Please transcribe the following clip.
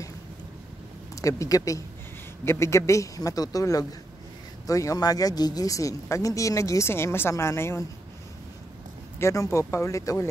Gabi-gabi. Gabi-gabi, matutulog. Tuwing umaga, gigising. Pag hindi nagising, ay masama na yun. Ganun po, paulit-ulit.